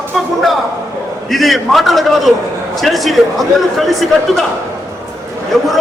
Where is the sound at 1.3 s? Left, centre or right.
Centre.